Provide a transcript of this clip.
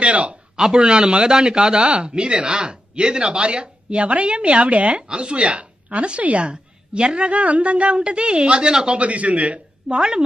అప్పుడు నాను మగదాన్ని కాదా? మీరేనా? ఏది నా భార్య? ఎవరయ్యా మీ ఆవిడే? అనసూయ. అనసూయ ఎర్రగా అందంగా ఉంటది. అదే నా కొంప తీసింది. వాళ్ళు.